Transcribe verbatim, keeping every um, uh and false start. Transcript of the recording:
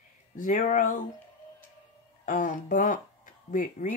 Zero um bump with.